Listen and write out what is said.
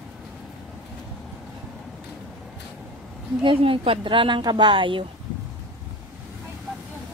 Guys, may kwadra ng kabayo.